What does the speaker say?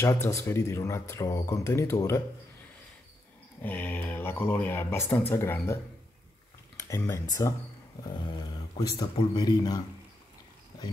Già trasferito in un altro contenitore, la colonia è abbastanza grande, è immensa. Questa polverina è